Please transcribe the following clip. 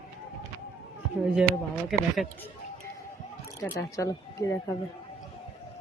ওই যে বাবাকে দেখাচ্ছে। টাটা, চলো গিয়ে দেখাবে।